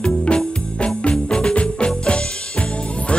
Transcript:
(no speech)